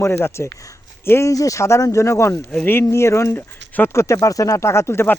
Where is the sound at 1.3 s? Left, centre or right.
Left.